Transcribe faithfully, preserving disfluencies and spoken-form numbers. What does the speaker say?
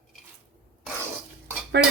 For